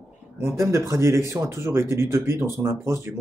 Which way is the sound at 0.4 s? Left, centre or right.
Right.